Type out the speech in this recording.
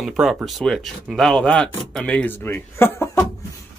The proper switch. Now that amazed me.